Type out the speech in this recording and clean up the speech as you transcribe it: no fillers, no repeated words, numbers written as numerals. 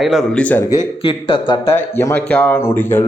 Trailer release ஆயிருக்கு. கிட்டத்தட்ட இமைக்கா நொடிகள்.